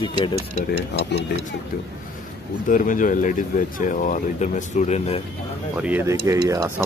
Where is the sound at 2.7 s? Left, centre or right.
Left.